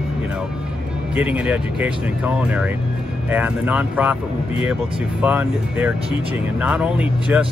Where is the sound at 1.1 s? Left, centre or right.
Centre.